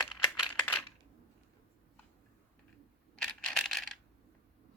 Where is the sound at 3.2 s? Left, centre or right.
Centre.